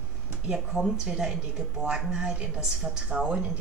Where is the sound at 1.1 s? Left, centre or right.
Centre.